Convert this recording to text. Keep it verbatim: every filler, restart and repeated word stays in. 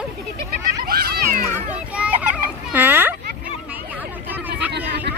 Hả?